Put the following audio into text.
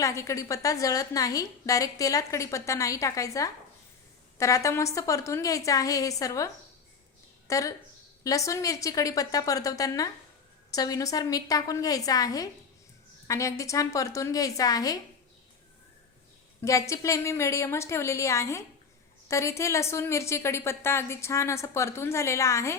की कढीपत्ता जळत नाही, डायरेक्ट तेलात कढीपत्ता नाही टाकायचा. तर आता मस्त परतून घ्यायचं आहे हे सर्व. तर लसूण मिरची कढीपत्ता परतवताना चवीनुसार मीठ टाकून घ्यायचं आहे आणि अगदी छान परतून घ्यायचं आहे. गॅसची फ्लेम मी मीडियमच ठेवलेली आहे. तर इथे लसूण मिरची कढीपत्ता अगदी छान असं परतून झालेला आहे.